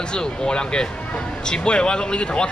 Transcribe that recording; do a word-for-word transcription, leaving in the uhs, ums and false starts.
四五，五人价，一尾我讲你去头我。